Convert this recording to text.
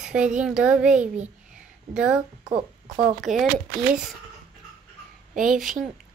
Feeding the baby. The cocker is waving.